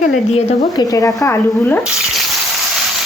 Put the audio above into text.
গেলে দিয়ে দেবো কেটে রাখা আলুগুলো।